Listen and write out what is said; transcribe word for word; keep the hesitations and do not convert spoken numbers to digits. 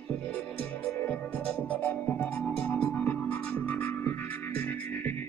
(no speech)